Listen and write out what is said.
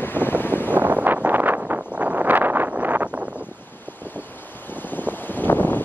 (no speech)